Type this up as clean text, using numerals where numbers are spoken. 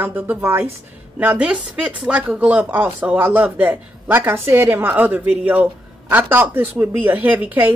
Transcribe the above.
The device. Now this fits like a glove also. I love that. Like I said in my other video, I thought this would be a heavy case.